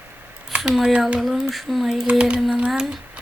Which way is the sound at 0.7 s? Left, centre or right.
Centre.